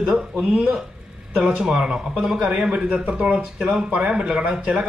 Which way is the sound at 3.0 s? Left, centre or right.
Right.